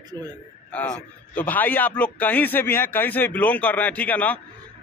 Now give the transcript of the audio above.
हाँ, तो भाई आप लोग कहीं से भी हैं, कहीं से भी बिलोंग कर रहे हैं, ठीक है ना।